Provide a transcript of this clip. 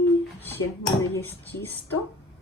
Ще в мене є тісто.